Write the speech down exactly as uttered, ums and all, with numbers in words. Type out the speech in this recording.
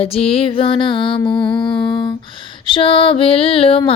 జీవనము. శోభిల్లు.